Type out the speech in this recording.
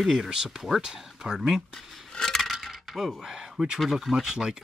Radiator support, pardon me. Whoa, which would look much like